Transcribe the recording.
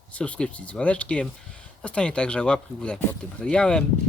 subskrypcji z dzwoneczkiem, zostanie także łapki w górę pod tym materiałem.